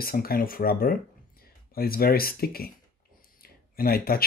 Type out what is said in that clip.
Some kind of rubber, but it's very sticky. When I touch